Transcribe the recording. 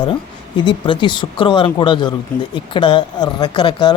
ఇది ప్రతి శుక్రవారం కూడా జరుగుతుంది. ఇక్కడ రకరకాల.